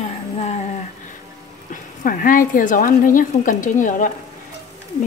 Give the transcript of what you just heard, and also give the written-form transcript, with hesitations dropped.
Là khoảng 2 thìa dầu ăn thôi nhé, không cần cho nhiều đâu ạ.